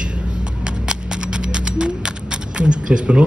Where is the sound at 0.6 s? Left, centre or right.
Right.